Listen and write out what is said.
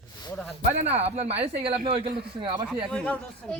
ভাই না না, আপনার মাইরে সেই গেলে আপনি ওই গেল হচ্ছেন, আবার সেই একই।